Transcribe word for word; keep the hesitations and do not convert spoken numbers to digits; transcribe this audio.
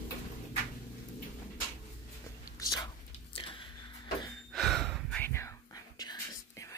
So, right now, I'm just in my